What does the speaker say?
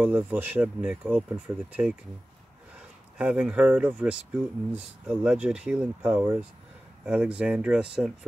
Volshebnik open for the taking. Having heard of Rasputin's alleged healing powers, Alexandra sent for